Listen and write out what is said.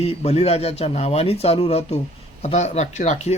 बलिराजाच्या नावाने चालू राहतो. आता राखी.